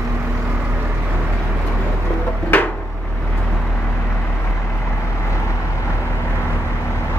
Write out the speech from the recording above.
(no speech)